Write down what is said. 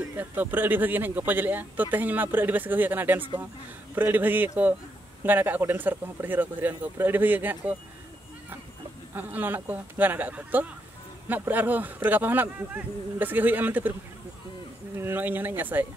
ᱛᱚ ᱯᱩᱨᱟᱹ ᱟᱹᱰᱤ ᱵᱷᱟᱹᱜᱤ ᱱᱟᱦᱟᱜ ᱤᱧ ᱜᱚᱯᱚᱡ ᱞᱮᱜᱼᱟ᱾ ᱛᱚ ᱛᱮᱦᱮᱧ ᱢᱟ ᱯᱩᱨᱟᱹ ᱟᱹᱰᱤ ᱵᱮᱥ ᱜᱮ ᱦᱩᱭ ᱟᱠᱟᱱᱟ, ᱰᱮᱱᱥ ᱠᱚᱦᱚᱸ ᱯᱩᱨᱟᱹ ᱟᱹᱰᱤ ᱵᱷᱟᱹᱜᱤ ᱜᱮᱠᱚ ᱜᱟᱱ ᱟᱠᱟᱫ ᱠᱚ, ᱰᱮᱱᱥᱟᱨ ᱠᱚᱦᱚᱸ ᱯᱩᱨᱟᱹ ᱦᱤᱨᱳ ᱠᱚ ᱦᱤᱨᱳᱭᱤᱱ ᱠᱚ ᱯᱩᱨᱟᱹ ᱟᱹᱰᱤ ᱵᱷᱟᱹᱜᱤ ᱜᱮ ᱦᱟᱸᱜ ᱠᱚ ᱱᱚᱣᱟ ᱱᱟᱜ ᱠᱚ ᱜᱟᱱ ᱟᱠᱟᱫ ᱠᱚ᱾ ᱛᱚ ᱱᱟᱜ ᱯᱩᱨᱟᱹ ᱟᱨᱦᱚᱸ ᱯᱩᱨᱟᱹ ᱜᱟᱯᱟ ᱦᱚᱸ ᱱᱟᱜ ᱵᱮᱥ ᱜᱮ ᱦᱩᱭᱩᱜᱼᱟ ᱢᱮᱱᱛᱮ ᱯᱩᱨᱟᱹ ᱱᱚᱣᱟ ᱤᱧ ᱦᱚᱸ ᱱᱟᱜ ᱤᱧ ᱟᱥᱟᱭᱮᱫᱼᱟ᱾